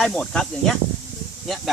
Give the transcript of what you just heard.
หมดครับอย่างเงี้ย เนี่ยแบบ